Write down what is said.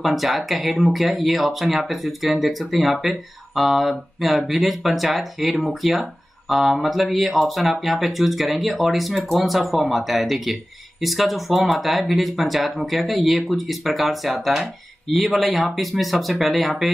पंचायत का हेड मुखिया, ये ऑप्शन यहाँ पे चूज करें। देख सकते हैं यहाँ पे विलेज पंचायत हेड मुखिया, मतलब ये ऑप्शन आप यहाँ पे चूज करेंगे। और इसमें कौन सा फॉर्म आता है, देखिए इसका जो फॉर्म आता है विलेज पंचायत मुखिया का, ये कुछ इस प्रकार से आता है। ये वाला यहाँ पे इसमें सबसे पहले यहाँ पे।